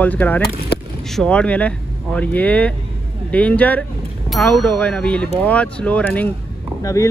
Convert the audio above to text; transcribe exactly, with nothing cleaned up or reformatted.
Balls करा रहे हैं, शॉर्ट मिले और ये डेंजर आउट हो गए नबील। बहुत स्लो रनिंग नबील।